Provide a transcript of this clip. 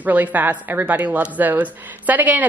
Really fast. Everybody loves those. Setting in a